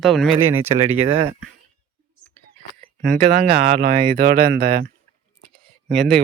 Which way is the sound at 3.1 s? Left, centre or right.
Right.